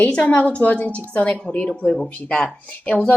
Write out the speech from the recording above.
A점하고 주어진 직선의 거리를 구해봅시다. 우선